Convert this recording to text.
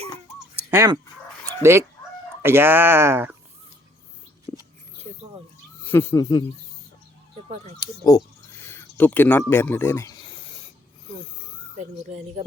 แฮม เด็ก อายา ช่วยพ่อเหรอ ช่วยพ่อถ่ายคลิป โอ้ ทุบจนน็อตแบนเลยเด้นี่ เป็นหมดเลยนี่ก็